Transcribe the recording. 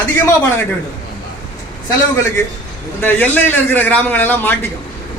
அதிகமாக பணம் கட்ட வேண்டும் செலவுகளுக்கு. இந்த எல்லையில் இருக்கிற கிராமங்கள் எல்லாம் மாட்டிக்கும்.